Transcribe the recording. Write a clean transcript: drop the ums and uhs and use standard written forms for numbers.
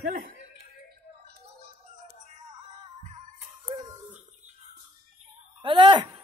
चले।